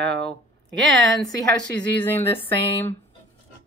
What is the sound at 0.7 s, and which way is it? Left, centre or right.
Speech, centre.